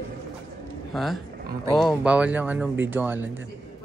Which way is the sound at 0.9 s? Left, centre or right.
Centre.